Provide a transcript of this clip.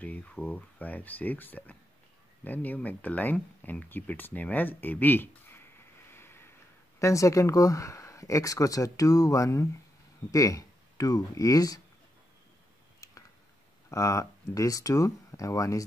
3, 4, 5, 6, 7. Then you make the line and keep its name as AB. Then second को x को छ 2 1, okay, 2 is this 2 and 1 is.